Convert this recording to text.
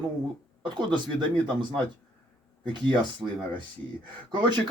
Ну, откуда свідомі там знать, какие ослы на России? Коротше.